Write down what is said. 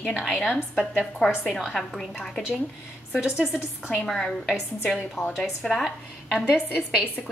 Items, but of course they don't have green packaging. So just as a disclaimer, I sincerely apologize for that. And this is basically